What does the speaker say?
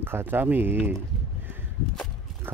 가자미.